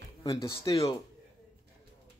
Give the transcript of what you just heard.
And distilled.